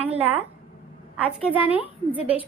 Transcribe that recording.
হ্যাংলা আজকে জানে যে বেশ।